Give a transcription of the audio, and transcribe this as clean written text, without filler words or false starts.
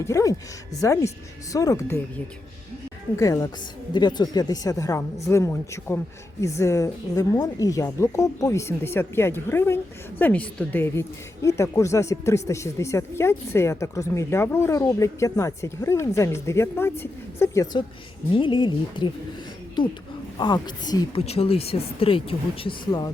Гривень замість 49. Гелакс 950 грам з лимончиком, із лимон і яблуко по 85 гривень замість 109. І також засіб 365, це, я так розумію, для Аврори роблять, 15 гривень замість 19 за 500 мілілітрів. Тут акції почалися з 3 числа.